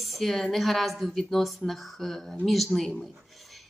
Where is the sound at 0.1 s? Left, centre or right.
Centre.